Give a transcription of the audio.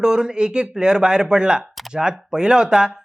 वरून एक एक प्लेअर बाहेर पडला, ज्यात पहिला होता.